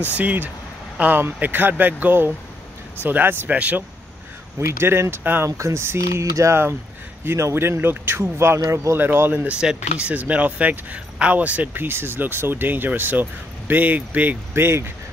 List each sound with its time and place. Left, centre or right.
0.1 s speech: right
4.6 s speech: right
5.6 s speech: right
8.5 s speech: right
8.9 s speech: right
9.3 s speech: centre
14.5 s speech: right